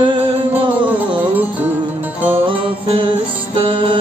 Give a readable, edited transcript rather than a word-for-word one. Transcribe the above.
Altın kafeste.